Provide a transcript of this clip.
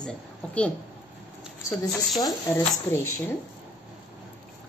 Okay, so this is called respiration.